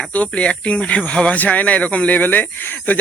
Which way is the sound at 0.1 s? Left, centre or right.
Left.